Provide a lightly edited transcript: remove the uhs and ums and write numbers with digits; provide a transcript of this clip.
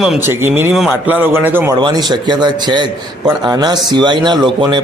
છે કે મિનિમમ આટલા લોકોને તો મળવાની શક્યતા છે જ, પણ આના સિવાયના લોકોને.